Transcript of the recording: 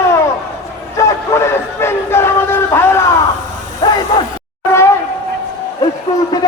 যে গুলির স্প্রিন্টার আমাদের ভাইরা এই স্কুল থেকে।